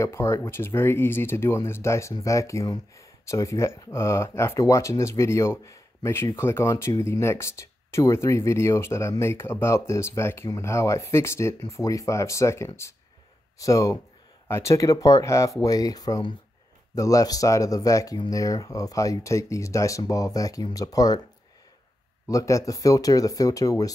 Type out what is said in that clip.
Apart, which is very easy to do on this Dyson vacuum. So if you after watching this video, make sure you click on to the next 2 or 3 videos that I make about this vacuum and how I fixed it in 45 seconds. So I took it apart halfway from the left side of the vacuum there, of how you take these Dyson ball vacuums apart. Looked at the filter. The filter was